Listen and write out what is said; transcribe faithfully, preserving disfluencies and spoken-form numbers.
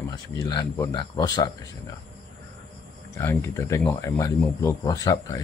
M A sembilan pun dah cross up S N L. Sekarang kita tengok M A lima puluh cross up tak.